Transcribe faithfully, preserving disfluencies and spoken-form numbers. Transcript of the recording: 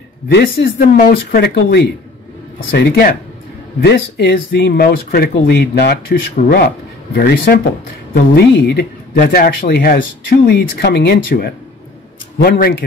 This is the most critical lead. I'll say it again. This is the most critical lead not to screw up. Very simple. The lead that actually has two leads coming into it, one ring